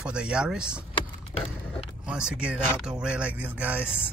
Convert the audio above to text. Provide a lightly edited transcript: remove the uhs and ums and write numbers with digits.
For the Yaris, once you get it out the way like this, guys,